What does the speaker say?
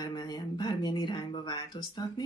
bármilyen irányba változtatni.